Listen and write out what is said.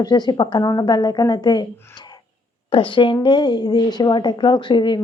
చేసి పక్కన ఉన్న బెల్ ఐకాన్ అయితే ప్రెస్ చేయండి. ఇది శివ టెక్ వ్లాగ్స్. ఇది.